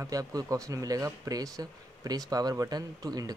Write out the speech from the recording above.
पे आपको एक ऑप्शन मिलेगा press power button to end.